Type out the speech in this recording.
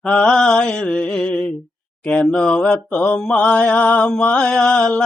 হায় রে, কেন এত মায়া মায়া।